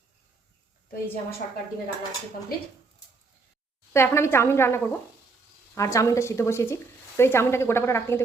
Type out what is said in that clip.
তো এই যে আমার শর্টকাট ডিমের রান্না আজকে কমপ্লিট। তো এখন আমি চাউমিন রান্না করবো, আর চাউমিনটা সিদ্ধ বসিয়েছি। তো এই চাউমিনটাকে গোটা গোটা রাখতে কিন্তু।